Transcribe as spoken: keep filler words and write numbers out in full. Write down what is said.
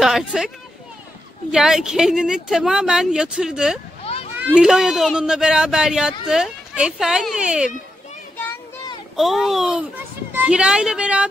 Artık. Ya kendini tamamen yatırdı. Niloya da onunla beraber yattı. Efendim. Oo, Hira ile beraber.